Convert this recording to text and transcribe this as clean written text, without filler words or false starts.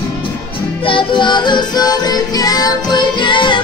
Tatuado sobre el tiempo.